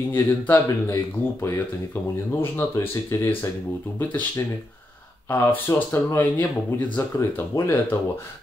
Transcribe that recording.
И нерентабельно, и глупо, и это никому не нужно. То есть эти рейсы, они будут убыточными, а все остальное небо будет закрыто. Более того,